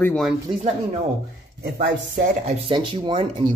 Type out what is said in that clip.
Everyone, please let me know if I've said I've sent you one and you